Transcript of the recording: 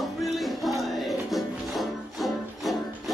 Really high.